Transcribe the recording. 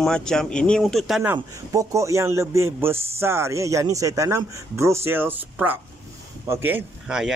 Macam ini untuk tanam pokok yang lebih besar ya. Yang ni saya tanam Brussels sprout. Okey. Ha, yang